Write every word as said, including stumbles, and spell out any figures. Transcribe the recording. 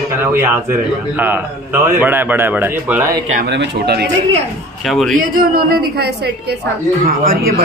वो यहाँ से रहेगा। हाँ, बड़ा है, बड़ा है, बड़ा है। ये बड़ा है, कैमरे में छोटा दिख रहा है। क्या बोल रही? ये जो उन्होंने दिखाया सेट के साथ। हाँ, और ये।